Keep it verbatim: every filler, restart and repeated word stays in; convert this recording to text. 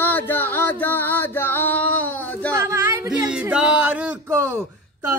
आजा आजा आजा आजा दीदार को।